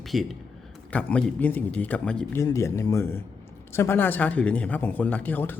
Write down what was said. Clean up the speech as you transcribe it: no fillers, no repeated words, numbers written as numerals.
ผิด กลับมาหยิบยื่นสิ่งดีกลับมาหยิบยื่นเหรียญในมือ ฉันพระราชาถือเหรียญเห็นภาพของคนรักที่เขาถือ